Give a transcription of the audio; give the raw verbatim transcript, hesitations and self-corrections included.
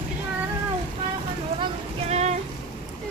야, 오빠랑 놀아줄게.